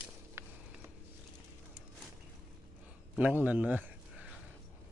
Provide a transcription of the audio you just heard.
Nắng lên nữa.